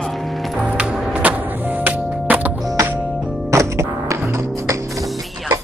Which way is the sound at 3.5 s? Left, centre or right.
Right.